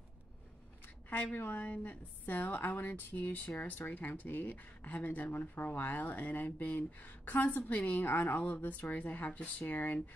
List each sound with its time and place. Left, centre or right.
1.1 s a woman's voice: left